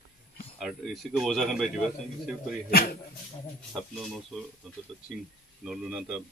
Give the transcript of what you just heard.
आरो एसे गोबाव जागोन बायदिबा जों एसे बोरै हायो थाबनो न'स' अन्तत' थिं न' लुनानै दा।